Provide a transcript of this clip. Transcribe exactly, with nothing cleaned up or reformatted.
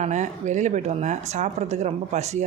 நான் வெளியில் போயிட்டு வந்தேன். சாப்பிட்றதுக்கு ரொம்ப பசியாக.